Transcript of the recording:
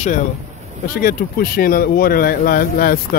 Shell. I should get to push in the water like last time.